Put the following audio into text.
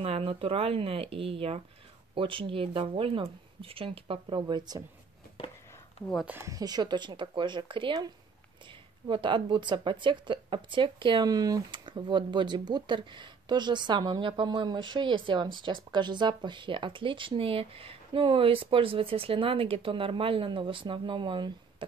Натуральная, и я очень ей довольна. Девчонки, попробуйте. Вот, еще точно такой же крем. Вот от Boots аптеки, вот Body Butter. То же самое. У меня, по-моему, еще есть. Я вам сейчас покажу. Запахи отличные. Ну, использовать, если на ноги, то нормально, но в основном он